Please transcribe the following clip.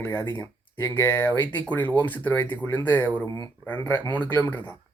அதிகம். எங்கள் வைத்திக்குடியில் ஓம் சித்திர வைத்திக்குடிலேருந்து ஒரு 2.5-3 கிலோமீட்டர் தான்.